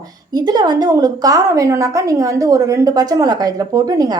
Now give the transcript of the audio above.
இதில் வந்து உங்களுக்கு காரம் வேணும்னாக்கா நீங்கள் வந்து ஒரு 2 பச்சை மிளகாய் இதில் போட்டு நீங்கள்.